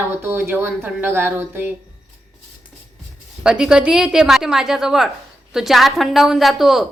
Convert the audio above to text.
होतो, जेवण थंडगार होतोय. कधी कधी ते माझ्याजवळ तो चहा थंड होऊन जातो.